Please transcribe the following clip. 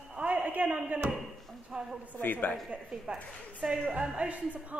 I'm trying to hold this away so I don't get the feedback. So Oceans Apart.